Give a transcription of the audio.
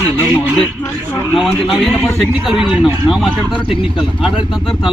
ಎಲ್ಲರೂ ನಾವು ಒಂದೇ. ನಾವೇನಪ್ಪ ಟೆಕ್ನಿಕಲ್ ವಿಂಗ್, ನಾವು ಮಾತಾಡ್ತಾರೆ ಟೆಕ್ನಿಕಲ್, ಆಡಳಿತ ಅಂತಾರೆ.